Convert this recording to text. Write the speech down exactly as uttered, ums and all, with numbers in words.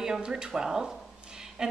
over twelve. And